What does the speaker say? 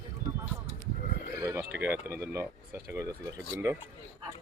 ভাই মাছটিকে আয়ত্তের জন্য চেষ্টা করে যাচ্ছে দর্শকবৃন্দ।